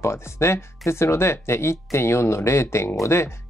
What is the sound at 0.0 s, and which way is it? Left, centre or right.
Speech, left.